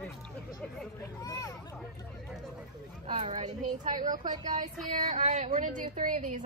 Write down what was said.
Alrighty, hang tight real quick, guys, here. All right, we're gonna do three of these.